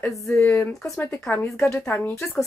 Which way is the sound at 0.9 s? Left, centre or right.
Left.